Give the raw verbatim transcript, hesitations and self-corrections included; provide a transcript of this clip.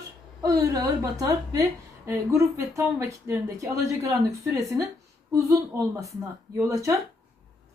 Ağır ağır batar ve e, grup ve tam vakitlerindeki alacakaranlık süresinin uzun olmasına yol açar.